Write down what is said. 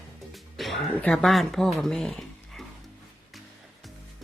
ค่ะบ้านพ่อกับแม่